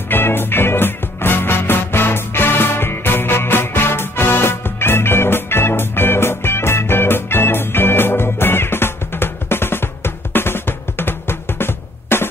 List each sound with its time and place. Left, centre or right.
0.1 s music: left